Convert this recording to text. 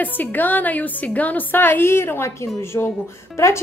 A cigana e o cigano saíram aqui no jogo para te